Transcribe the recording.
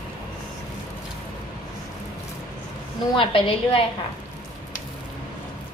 นวดไปเรื่อยๆค่ะ